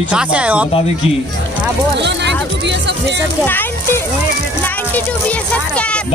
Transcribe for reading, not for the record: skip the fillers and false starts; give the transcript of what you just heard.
कहाँ से आए हो आप? बता दें कि 92 BSF camp.